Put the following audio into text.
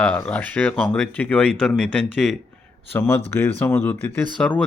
राष्ट्रीय काँग्रेसचे किंवा इतर नेत्यांचे समज गैरसमज होते ते सर्व.